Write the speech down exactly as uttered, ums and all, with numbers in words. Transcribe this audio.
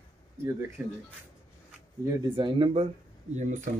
ये देखें जी, ये डिज़ाइन नंबर, ये मुसम्मा।